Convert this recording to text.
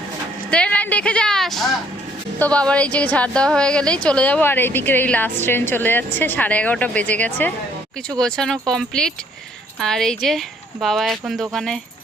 Train line দেখে যাস। তো বাবার এই যে ঝাড় দেওয়া হয়ে গেলেই চলে যাবো। আর এইদিকের এই লাস্ট ট্রেন চলে যাচ্ছে, 11:30 বেজে গেছে। কিছু গোছানো কমপ্লিট। আর এই যে বাবা এখন দোকানে।